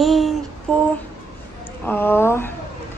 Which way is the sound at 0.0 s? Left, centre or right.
Centre.